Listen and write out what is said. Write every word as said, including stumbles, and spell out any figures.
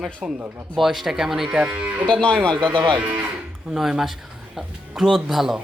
অনেক সুন্দর বাচ্চা। বয়সটা কেমন এটার? এটা নয় মাস দাদা ভাই। নয় মাস, গ্রোথ ভালো।